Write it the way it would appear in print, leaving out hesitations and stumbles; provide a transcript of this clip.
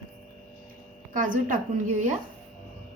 काजू टाकून घेऊया.